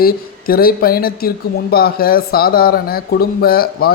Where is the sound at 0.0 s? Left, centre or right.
Left.